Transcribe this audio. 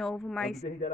Novo, mas.